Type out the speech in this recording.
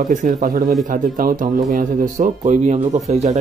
Screen password में दिखा देता हूँ। तो हम लोग यहाँ से दोस्तों कोई भी हम लोग को फेक डाटा।